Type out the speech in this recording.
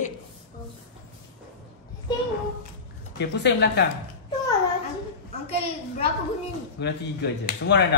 Tengok. Okey, pusing belakang. Uncle berapa guna ni? Guna tiga je. Semua orang.